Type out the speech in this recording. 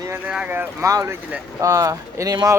வந்து நாங்கள் மாவு வைக்கல. இனி மாவு.